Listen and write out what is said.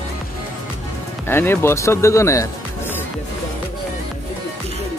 And ये bus stop देखो ना यार।